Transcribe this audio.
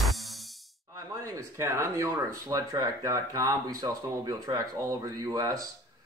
Hi, my name is Ken. I'm the owner of SledTrack.com. We sell snowmobile tracks all over the U.S.